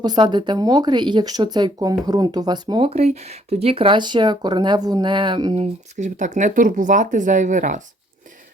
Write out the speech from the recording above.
Посадите в мокрий, і якщо цей ком ґрунту у вас мокрий, тоді краще кореневу не, скажімо так, не турбувати зайвий раз.